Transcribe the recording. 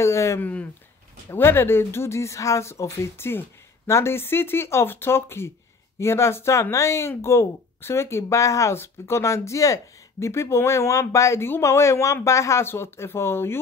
Where dem dey do dis house of a thing na di city of Turkey, you understand? Na im go say make e buy house, because na there di people wey wan buy, di woman wey wan buy house for.